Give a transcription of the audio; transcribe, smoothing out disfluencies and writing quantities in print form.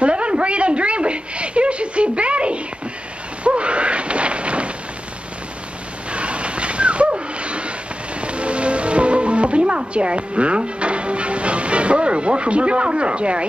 Live and breathe and dream, but you should see Betty. Whew. Whew. Open your mouth, Jerry. Hmm? Hey, what's the big Keep your mouth shut, idea? Jerry.